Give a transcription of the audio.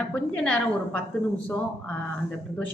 கொஞ்ச நேரம் ஒரு 10 நிமிஷம் அந்த பிரதோஷ.